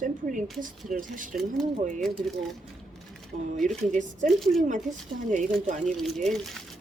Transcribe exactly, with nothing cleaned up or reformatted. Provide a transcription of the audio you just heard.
샘플링 테스트를 사실은 하는 거예요. 그리고 어, 이렇게 이제 샘플링만 테스트하냐 이건 또 아니고 이제.